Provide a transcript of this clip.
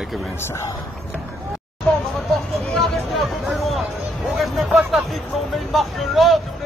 Quand même ça. On va pas s'arrêter un peu plus loin. On reste pas statique, mais on met une marche lente.